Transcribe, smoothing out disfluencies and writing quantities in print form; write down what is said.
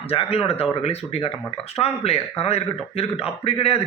ஜாக்லினோட தவறுகளை சுட்டி காட்ட மாட்டான். ஸ்ட்ராங் பிளேயர், அதனால் இருக்கட்டும் இருக்கட்டும், அப்படி கிடையாது.